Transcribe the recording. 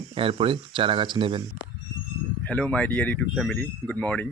এরপরে চারা গাছ নেবেন। Hello my dear YouTube family, good morning.